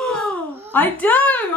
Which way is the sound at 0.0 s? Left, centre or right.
Centre.